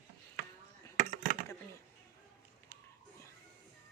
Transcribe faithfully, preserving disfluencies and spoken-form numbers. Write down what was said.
กินกับอันนี้